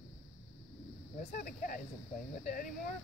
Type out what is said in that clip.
Notice how the cat isn't playing with it anymore?